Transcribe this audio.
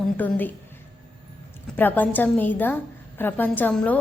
ఉంటుంది. ప్రపంచం మీద ప్రపంచంలో.